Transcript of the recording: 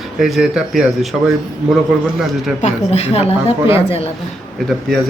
এই যে এটা পেঁয়াজি, সবাই মনে করবেন না যে এটা পেঁয়াজি, এটা পাকোড়া, আলাদা, পেঁয়াজ আলাদা। এটা পেঁয়াজ।